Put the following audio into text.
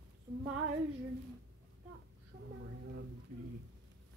It's amazing. That's amazing.